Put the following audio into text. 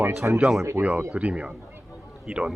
전경을 보여드리면 이런.